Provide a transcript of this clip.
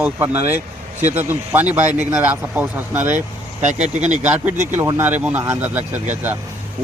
पाऊस पडणार आहे. शेतातून पाणी बाहेर निघणार आहे असा पाऊस असणार आहे. काही काही ठिकाणी गारपीट देखील होणार आहे म्हणून हा अंदाज लक्षात घ्यायचा.